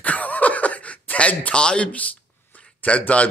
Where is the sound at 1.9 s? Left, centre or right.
Left.